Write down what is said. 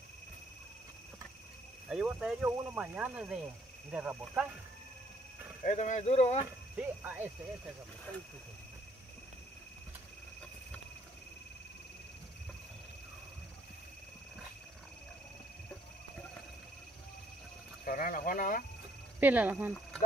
Ahí voy a traer yo uno mañana de rambután. Este también es duro, ¿eh? Sí, a este rambután. Para la Juana, ¿va? Pila la Juana.